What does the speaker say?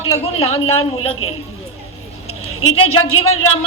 लागून लहान लहान मुलं गेली. इथे जगजीवन राम.